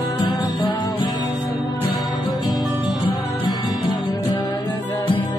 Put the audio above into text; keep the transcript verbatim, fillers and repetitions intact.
Pawis sa mga luha, naglalagay.